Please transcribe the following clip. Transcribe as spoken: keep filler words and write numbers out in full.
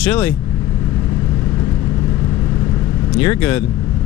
Chili. You're good.